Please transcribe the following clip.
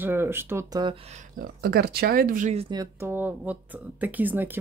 Что-то огорчает в жизни, то вот такие знаки.